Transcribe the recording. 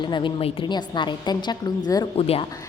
नवीन मैत्रिणी असणार आहेत, त्यांच्याकडून जर उद्या.